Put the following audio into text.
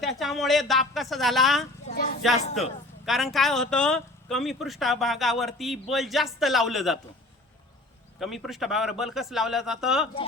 त्याच्यामुळे दाब कसा झाला? जास्त. कारण काय होतं, कमी पृष्ठभागावरती बल जास्त लावलं जातं. कमी पृष्ठभागावर बल कसं लावलं जातं?